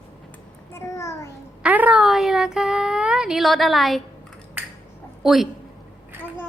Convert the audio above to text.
อร่อย อร่อยละคะ นี่รสอะไร อุ้ย อะไร